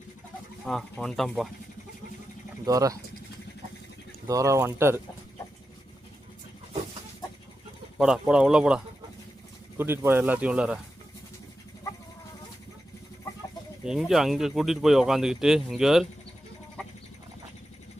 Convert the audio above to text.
ஆ வந்துட்டான்ப்பா. தோர தோர வந்துட்டார். போடா போடா, உள்ளே போடா, கூட்டிகிட்டு போடா எல்லாத்தையும் உள்ளார. எங்கே அங்கே கூட்டிகிட்டு போய் உக்காந்துக்கிட்டு இங்கே.